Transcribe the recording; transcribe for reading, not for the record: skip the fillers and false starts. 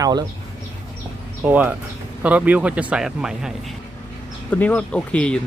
เอาแล้ว เพราะว่าถ้ารถบิวเขาจะใส่อันใหม่ให้ ตัวนี้ก็โอเคอยู่.